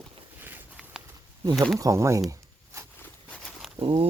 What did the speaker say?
นี่ครับมันของใหม่นี่ โอ้